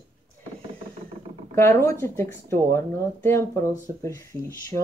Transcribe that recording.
Carotid external, temporal superficial.